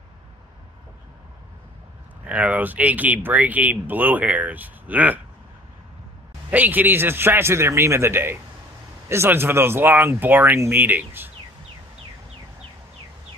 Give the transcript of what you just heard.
Yeah, those achy, breaky blue hairs. Ugh. Hey, kiddies, it's Trash with your meme of the day. This one's for those long, boring meetings.